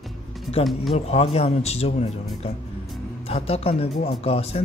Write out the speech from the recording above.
그러니까 이걸 과하게 하면 지저분해져. 그러니까 다 닦아내고 아까.